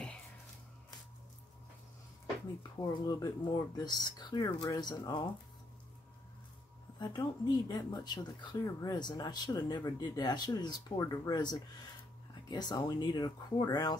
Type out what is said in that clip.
Let me pour a little bit more of this clear resin off. I don't need that much of the clear resin. I should have never did that. I should have just poured the resin. I guess I only needed a quarter ounce.